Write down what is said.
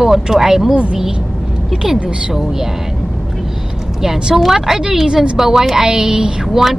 Through iMovie, you can do so, yan. Yan. So, what are the reasons ba why I want